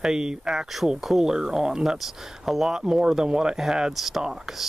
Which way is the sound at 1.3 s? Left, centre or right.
Centre.